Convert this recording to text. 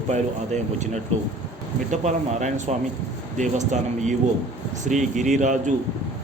రూపాయలు ఆదాయం వచ్చినట్లు మిట్టపాలెం నారాయణస్వామి దేవస్థానం ఈవో శ్రీ గిరిరాజు.